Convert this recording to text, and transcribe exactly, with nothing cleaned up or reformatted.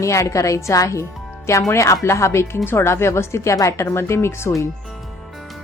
Add करायचं आहे, त्यामुळे आपला हा बेकिंग सोडा व्यवस्थित या बॅटरमध्ये मिक्स होईल.